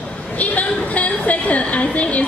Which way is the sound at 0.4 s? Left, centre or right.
Left.